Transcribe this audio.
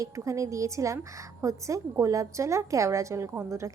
একটুখানি দিয়েছিলাম হচ্ছে গোলাপ জল আর কেওড়া জল, গন্ধটা।